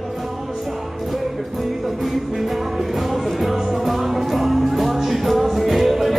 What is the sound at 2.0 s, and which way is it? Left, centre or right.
Music, centre.